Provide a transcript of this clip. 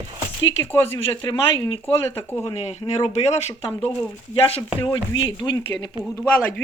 Скільки козів вже тримаю, ніколи такого не робила, щоб там довго. Я щоб того дві дуньки не погодувала дві.